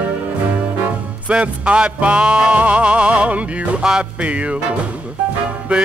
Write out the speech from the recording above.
Since I found you, I feel.